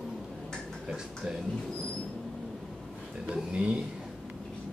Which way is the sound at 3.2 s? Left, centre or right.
Right.